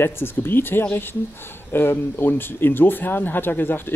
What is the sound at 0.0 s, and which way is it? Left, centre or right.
Speech, left.